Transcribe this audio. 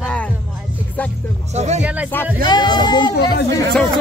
Exactement. يلا. Bon courage.